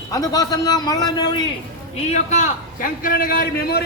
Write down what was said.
అందుకోసంగా మళ్ళా మేము ఈ యొక్క శంకరన్న గారి మెమోరియల్.